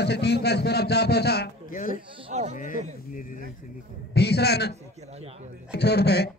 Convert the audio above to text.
Team का score अब जा पहुंचा 20 रन छोड़ पे।